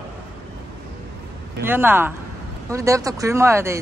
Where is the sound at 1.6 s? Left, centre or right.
Centre.